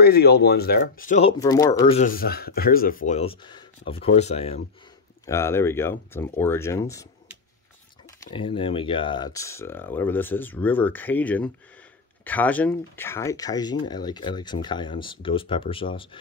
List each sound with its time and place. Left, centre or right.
0.0 s speech: left
5.2 s speech: centre
8.3 s speech: centre